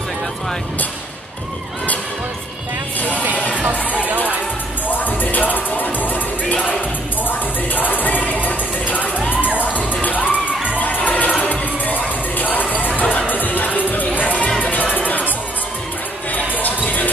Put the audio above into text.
That's why. Well, it's fast moving. It's constantly going.